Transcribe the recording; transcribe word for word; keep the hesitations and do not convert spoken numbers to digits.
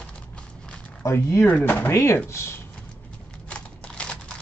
A year in advance.